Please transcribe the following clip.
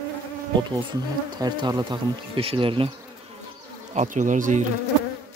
Ot olsun, her tarla takım köşelerine atıyorlar zehri.